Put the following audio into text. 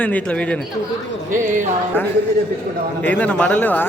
ఇట్లా వీడియోని. ఏందన్న మాటలేవా?